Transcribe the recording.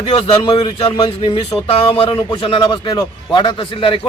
दिवस धर्मवीर विचार मंचनी मी स्वतः आमरण उपोषणाला बसलेलो. वाडा तहसीलदार.